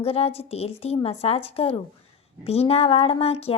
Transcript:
ભૃંગરાજ તેલથી massage કરો. ભીના વાળમાં.